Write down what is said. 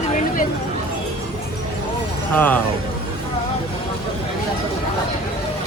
How?